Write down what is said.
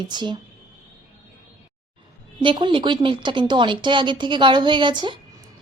দিচ্ছি। দেখুন, লিকুইড মিল্কটা কিন্তু অনেকটাই আগের থেকে গাঢ় হয়ে গেছে।